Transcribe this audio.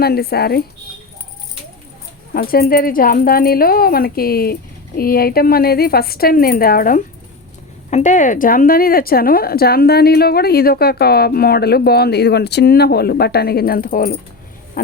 అండి శారీ. మల్చందేరి జామ్దానీలో మనకి ఈ ఐటెం అనేది ఫస్ట్ టైం నేను తేవడం. అంటే జామ్దానీ తెచ్చాను, జామ్దానీలో కూడా ఇది ఒక మోడల్ బాగుంది. ఇదిగోండి చిన్న హోలు, బఠానీ గింజంత హోలు.